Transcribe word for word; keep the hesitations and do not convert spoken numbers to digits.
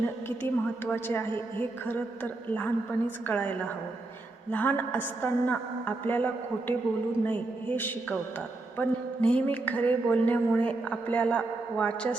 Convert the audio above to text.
किती महत्त्वाचे आहे हे खरं तर लहानपणीच कळायला हवं. लहान असताना आपल्याला खोटे बोलू नये हे शिकवतात, पण नेहमी खरे बोलण्यामुळे आपल्याला वाचा.